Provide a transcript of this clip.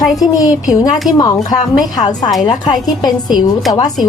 ครที่มีผิวหน้าที่หมองคล้ำไม่ขาวใสและใครที่เป็นสิว แต่ว่าสิว